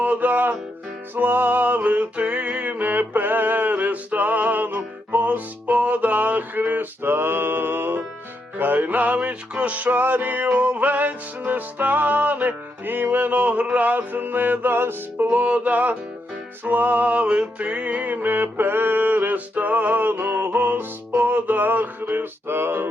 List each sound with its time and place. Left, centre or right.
0.0 s music: right
8.5 s music: right
15.3 s music: right